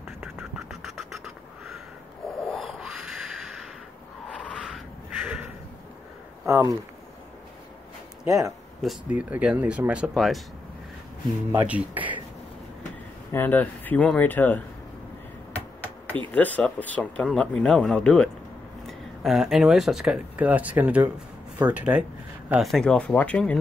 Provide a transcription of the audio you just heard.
Yeah, again, these are my supplies. Magic. And if you want me to beat this up with something, let me know and I'll do it. Anyways, that's going to do it for today. Thank you all for watching, and